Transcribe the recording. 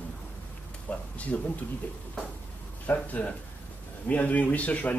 Well, this is open to debate. In fact, me, I'm doing research right